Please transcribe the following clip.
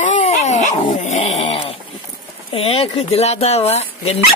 ए खुजलाता हुआ।